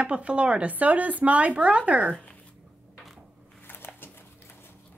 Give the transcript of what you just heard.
Tampa, Florida. So does my brother.